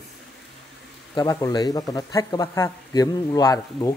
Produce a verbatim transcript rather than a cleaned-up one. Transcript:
Các bác có lấy, bác có nó thách các bác khác kiếm loa được đố.